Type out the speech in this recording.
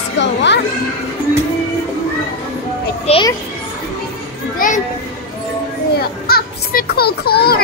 Go up. Right there. Then the obstacle course.